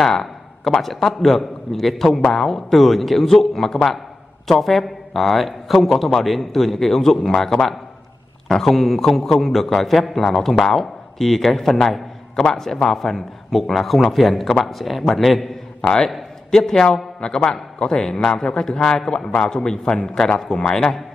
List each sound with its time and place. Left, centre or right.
0.0 s a man's voice: centre
8.5 s a man's voice: centre
12.4 s a man's voice: centre
15.8 s a man's voice: left
17.2 s a man's voice: left
17.9 s a man's voice: centre